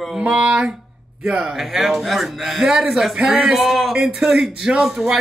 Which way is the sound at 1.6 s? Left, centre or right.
Centre.